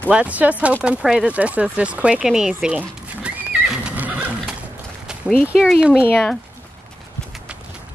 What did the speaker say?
Let's just hope and pray that this is just quick and easy. We hear you, Mia.